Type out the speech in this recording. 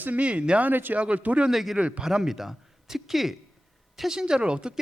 말씀이 내 안의 죄악을 도려내기를 바랍니다. 특히 태신자를 어떻게